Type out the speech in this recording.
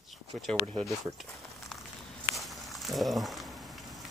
Switch over to a different.